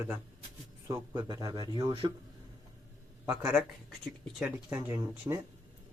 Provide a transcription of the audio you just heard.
Soğukla beraber yoğuşup akarak küçük içerideki tencerenin içine.